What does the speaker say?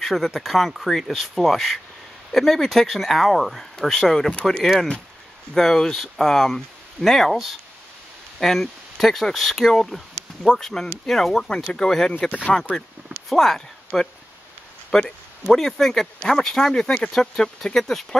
Sure that the concrete is flush. It maybe takes an hour or so to put in those nails, and takes a skilled workman to go ahead and get the concrete flat. But what do you think? How much time do you think it took to get this placed?